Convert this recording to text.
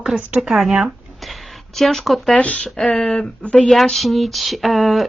Okres czekania. Ciężko też wyjaśnić,